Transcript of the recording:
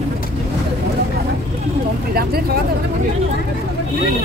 রাত্রে খাওয়া তো।